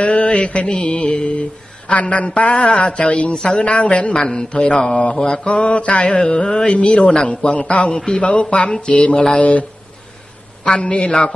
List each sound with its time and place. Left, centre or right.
0.0 s mantra: left
2.7 s a man's voice: left
6.3 s a man's voice: left
7.2 s mantra: left
7.9 s speech: left
8.2 s a man's voice: left
9.3 s mantra: left
10.8 s a man's voice: left